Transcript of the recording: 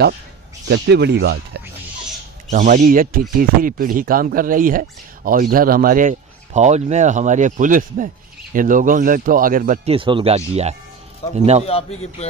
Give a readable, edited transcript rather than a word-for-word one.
आप कितनी बड़ी बात है। तो हमारी ये तीसरी पीढ़ी काम कर रही है और इधर हमारे फौज में, हमारे पुलिस में ये लोगों ने तो अगरबत्ती सुलगा दिया है। न। आप ही की।